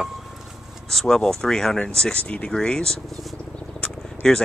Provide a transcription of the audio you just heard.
Swivel 360 degrees. Here's a